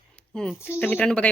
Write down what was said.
तर मित्रांनो बघा.